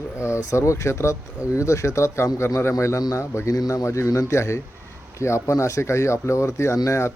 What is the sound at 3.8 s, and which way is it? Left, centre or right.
Speech, left.